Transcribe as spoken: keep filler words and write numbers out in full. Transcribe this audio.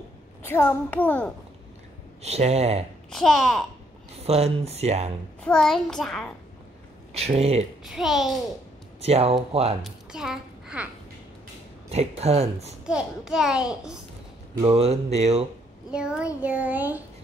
全部。 Share. Share. 分享。分享。 Trade. Trade. 交换。交换。 Take turns. Take turns. 轮流。轮流。